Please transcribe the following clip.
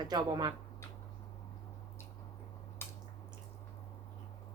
เจ้าบ่มัก